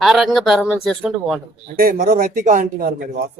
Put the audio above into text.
ఆ రకంగా పెర్ఫార్మెన్స్ చేసుకుంటే బాగుంటుంది. అంటే మరో రతిక అంటున్నారు మరి వాస్తవం.